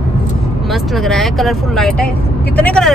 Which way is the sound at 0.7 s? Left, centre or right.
Centre.